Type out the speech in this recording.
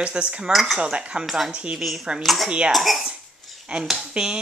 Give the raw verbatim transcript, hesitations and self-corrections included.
There's this commercial that comes on T V from U P S, and Finn.